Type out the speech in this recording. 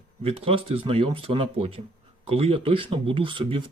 Відкласти знайомство на потім, коли я точно буду в собі.